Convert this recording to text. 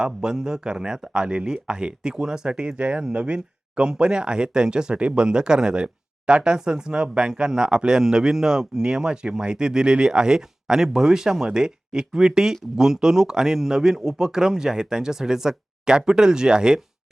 बंद करण्यात आलेली आहे. ती कुणासाठी? ज्या या नवीन कंपन्या आहेत त्यांच्यासाठी बंद करण्यात आली. टाटा सन्सनं बँकांना आपल्या या नवीन नियमाची माहिती दिलेली आहे आणि भविष्यामध्ये इक्विटी गुंतवणूक आणि नवीन उपक्रम जे आहेत त्यांच्यासाठीचं कॅपिटल जे आहे.